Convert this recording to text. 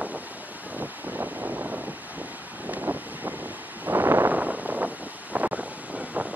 (no speech)